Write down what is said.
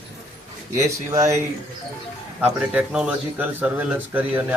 એ સિવાય આપણે technological surveillance કરી અને.